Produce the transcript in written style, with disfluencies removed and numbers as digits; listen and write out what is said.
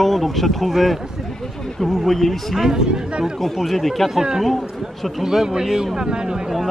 Donc se trouvait, que vous voyez ici, donc composé des quatre tours, se trouvait, vous voyez, où on